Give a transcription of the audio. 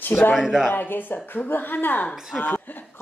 집안이다. 집안이라 해서 그거 하나.